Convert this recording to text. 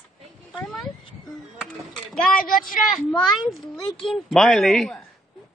Guys, what's that? Mine's leaking through. Miley.